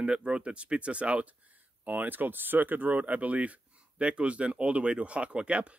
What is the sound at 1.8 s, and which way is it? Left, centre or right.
Speech, right.